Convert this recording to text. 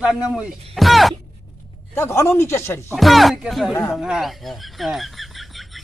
পাম না মুই। তা ঘন নিকেশ সারি। হ্যাঁ, হ্যাঁ।